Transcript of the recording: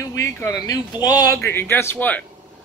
New week on a new vlog, and guess what?